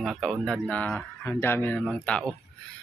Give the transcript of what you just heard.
Mga kaunlad na ang dami namang tao.